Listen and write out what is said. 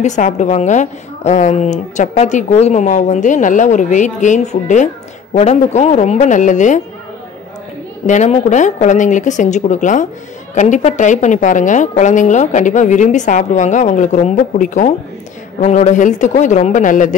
சாப்பிடுவாங்க. சப்பாத்தி கோதுமை மாவு வந்து நல்ல ஒரு weight gain food, உடம்புக்கும் ரொம்ப நல்லது. தினமும் கூட குழந்தைங்களுக்கு செஞ்சு கொடுக்கலாம். கண்டிப்பாக ட்ரை பண்ணி பாருங்கள். குழந்தைங்களும் கண்டிப்பாக விரும்பி சாப்பிடுவாங்க. அவங்களுக்கு ரொம்ப பிடிக்கும். அவங்களோட ஹெல்த்துக்கும் இது ரொம்ப நல்லது.